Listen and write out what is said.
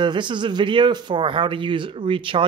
So this is a video for how to use